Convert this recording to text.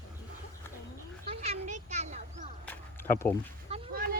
เขาทำด้วยกันเหรอพ่อ ครับผม เขาทำ